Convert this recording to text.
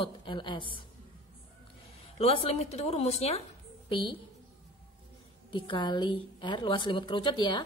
LS. Luas selimut itu rumusnya Pi dikali R, luas selimut kerucut ya.